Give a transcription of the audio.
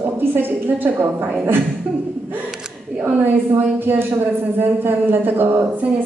Opisać, dlaczego fajna. I ona jest moim pierwszym recenzentem, dlatego cenię.